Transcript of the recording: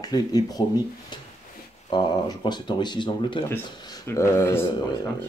Est promis à, je crois que c'est Henri VI d'Angleterre.